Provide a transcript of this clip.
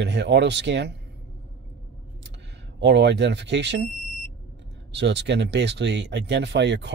Gonna hit auto scan, auto identification. So it's going to basically identify your